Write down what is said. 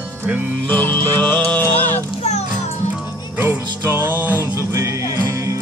When the love roll the storms away.